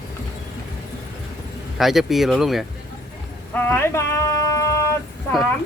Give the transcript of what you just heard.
ขายจะปีแล้วลุงเนี่ย ขายมา3